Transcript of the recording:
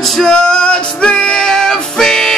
Touch their feet.